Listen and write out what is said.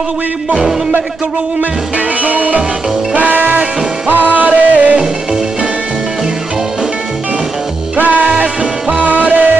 We wanna make a romance, we're gonna crash the party. Crash the party.